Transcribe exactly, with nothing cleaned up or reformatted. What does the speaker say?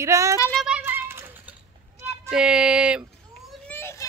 Hello, bye bye. تے۔